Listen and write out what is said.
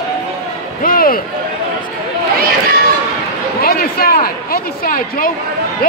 Good. Other side, Joe.